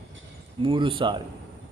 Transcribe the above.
3 ಸಾರಿ.